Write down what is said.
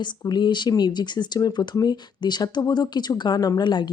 স্কুলে এসে মিউজিক সিস্টেমে প্রথমে দেশাত্মবোধক কিছু গান আমরা লাগিয়ে।